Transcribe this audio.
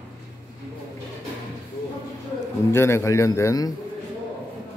운전에 관련된.